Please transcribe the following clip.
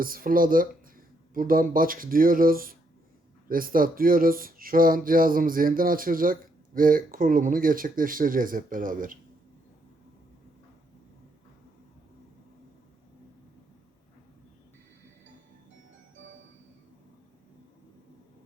Sıfırladı. Buradan back diyoruz. Restart diyoruz. Şu an cihazımız yeniden açılacak ve kurulumunu gerçekleştireceğiz hep beraber.